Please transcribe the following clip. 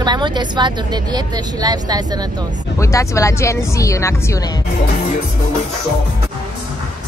Mai multe sfaturi de dietă și lifestyle sănătos. Uitați-vă la Gen Z în acțiune.